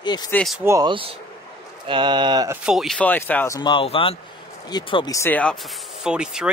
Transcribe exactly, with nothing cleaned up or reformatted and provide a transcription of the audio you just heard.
If this was uh, a forty-five thousand mile van, you'd probably see it up for forty-three.